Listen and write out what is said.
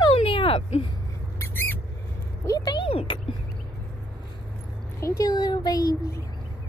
Nap. What do you think? Ain't you little baby?